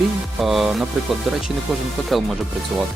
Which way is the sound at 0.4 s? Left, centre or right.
Centre.